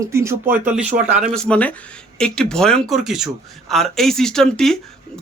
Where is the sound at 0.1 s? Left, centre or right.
Centre.